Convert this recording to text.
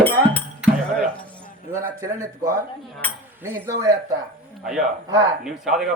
ఇగో నా చెల్లెని ఎత్తుకో, నీ ఇంట్లో పోయేస్తా. అయ్యా, నీకు సాధగా.